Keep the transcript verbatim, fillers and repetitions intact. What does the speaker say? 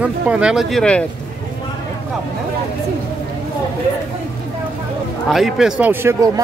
Panela direto. Aí, pessoal, chegou mais.